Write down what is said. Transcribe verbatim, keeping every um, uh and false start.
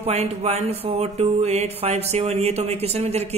Point one four two eight five seven, ये तो हमें क्वेश्चन में दे रखी।